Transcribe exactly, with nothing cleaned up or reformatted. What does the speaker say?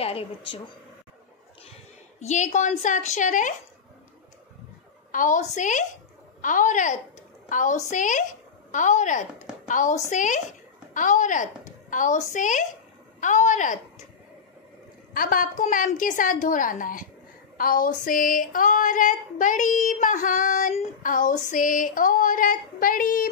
प्यारे बच्चों, ये कौन सा अक्षर है? औ से औरत, औ से औरत, औ से औरत, औ से औरत। अब आपको मैम के साथ दोहराना है। औ से औरत बड़ी महान, औ से औरत बड़ी।